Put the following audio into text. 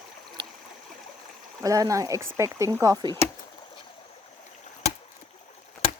Wala nang expecting coffee.